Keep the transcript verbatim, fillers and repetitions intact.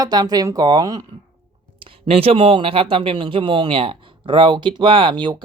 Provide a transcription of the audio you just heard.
Time frame ของ หนึ่ง ชั่วโมงนะครับ time frame หนึ่ง ชั่วโมงเนี่ยเราคิดว่ามีโอกาส